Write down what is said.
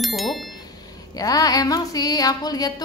Empuk. Ya emang sih aku lihat tuh.